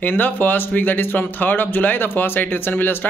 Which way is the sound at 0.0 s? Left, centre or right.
Left.